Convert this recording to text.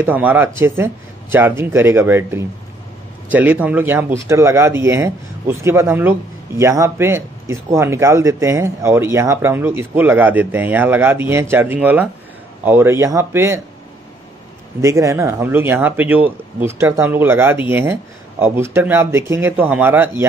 तो हमारा अच्छे से चार्जिंग करेगा बैटरी। चलिए तो हम लोग यहाँ बूस्टर लगा दिए हैं। उसके बाद हम लोग यहाँ पे इसको निकाल देते हैं और यहाँ पर हम लोग इसको लगा देते हैं। यहाँ लगा दिए हैं चार्जिंग वाला। और यहाँ पे देख रहे हैं ना, हम लोग यहाँ पे जो बूस्टर था हम लोग लगा दिए हैं। और बूस्टर में आप देखेंगे तो हमारा